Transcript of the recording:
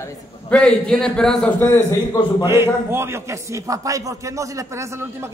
Pey, ¿tiene esperanza usted de seguir con su pareja? Obvio que sí, papá. ¿Y por qué no? Si la esperanza es la última que